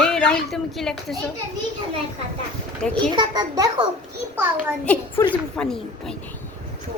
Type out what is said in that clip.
এই রাহিল, তুমি কি লিখতেছো? এটা লিখে খাতা। দেখি। এই খাতা দেখো কি পাওয়া যায়। এই ফুলে যাবো পানি, উপায় নাই।